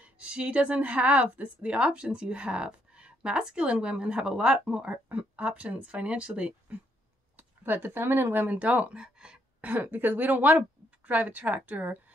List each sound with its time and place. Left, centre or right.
0.0 s a woman's voice: right
7.3 s speech: right
8.5 s a sound: centre
9.7 s a woman's voice: right